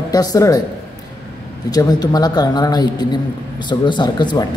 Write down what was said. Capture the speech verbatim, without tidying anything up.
पट्ट्या सरळ आहेत, त्याच्यामध्ये तुम्हाला कळणार नाही की नेमकं सगळं सारखंच वाटेल.